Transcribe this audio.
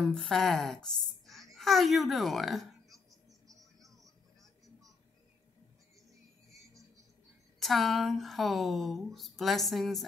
Facts. How you doing? Tongue holes, blessings.